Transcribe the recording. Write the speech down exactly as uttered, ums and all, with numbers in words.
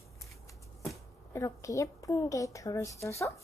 이렇게 예쁜 게 들어있어서.